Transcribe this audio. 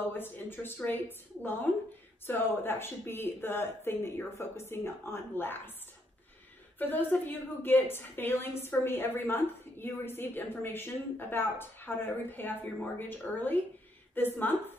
Lowest interest rate loan. So that should be the thing that you're focusing on last. For those of you who get mailings from me every month, you received information about how to repay off your mortgage early this month.